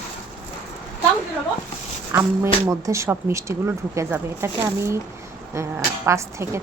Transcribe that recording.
আমের মধ্যে সব মিষ্টিগুলো ঢুকে যাবে। এটাকে আমি 5 থেকে